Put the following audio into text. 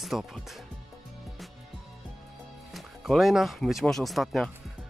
Listopad. Kolejna, być może ostatnia.